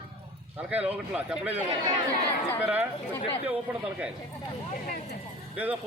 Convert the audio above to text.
తలకాయలు ఒకట్లా చెప్పలేదేమో, చెప్పారా? చెప్తే ఓపెన్ తలకాయలు లేదా.